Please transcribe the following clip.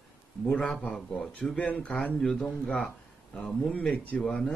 물합하고 주변 간 유동과 문맥지와는.